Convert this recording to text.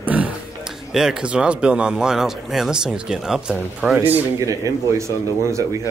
Yeah, because when I was building online, I was like, man, this thing's getting up there in price. We didn't even get an invoice on the ones that we had.